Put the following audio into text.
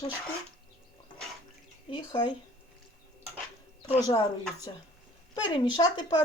Кришку і хай прожаруються. Перемішати пару.